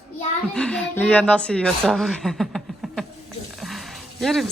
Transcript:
Lia nasıl yiyor tavuğu? Yerim.